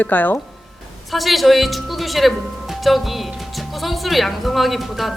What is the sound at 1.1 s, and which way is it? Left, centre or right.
Speech, centre.